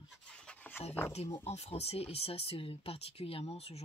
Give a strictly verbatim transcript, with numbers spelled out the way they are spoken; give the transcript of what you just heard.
Avec des mots en français, et ça, c'est particulièrement ce genre.